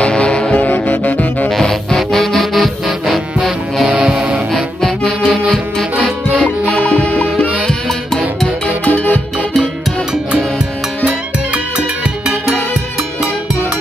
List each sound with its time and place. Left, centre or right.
0.0 s music: left
0.7 s saxophone: left
1.5 s music: centre
3.8 s music: right
4.1 s music: right
6.7 s music: left
8.6 s music: left